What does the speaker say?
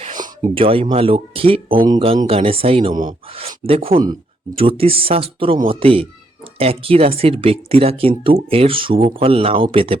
জয় মা লক্ষ্মী, ওং গাং গণেশাই নমঃ। দেখুন, জ্যোতিষশাস্ত্র মতে একই রাশির ব্যক্তিরা কিন্তু এর শুভফল নাও পেতে।